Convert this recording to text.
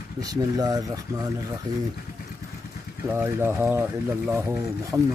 بسم اللہ الرحمن الرحیم۔ لا الہ الا اللہ محمد۔